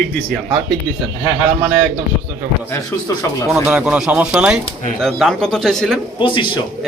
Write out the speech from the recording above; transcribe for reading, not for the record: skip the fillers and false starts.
দিছি আমি। হারপিক দিছেন? হ্যাঁ, তার মানে একদম সুস্থ সবল আছে। হ্যাঁ, সুস্থ সবল আছে। কোনো ধরনের কোনো সমস্যা নাই। হ্যাঁ। তার দাম কত চাইছিলেন? 2500।